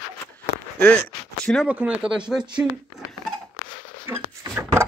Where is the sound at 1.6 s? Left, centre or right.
Centre.